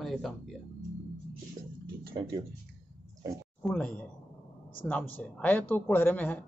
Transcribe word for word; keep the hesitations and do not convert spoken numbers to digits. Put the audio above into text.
मैंने ये काम किया। Thank you. School नहीं है इस नाम से, है तो कुड़हरे में है।